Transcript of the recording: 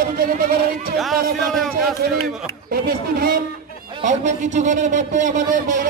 প্রতিযোগিতা করার ইচ্ছুক তারা উপস্থিত হন। অল্প কিছুক্ষণের মধ্যে আমাদের।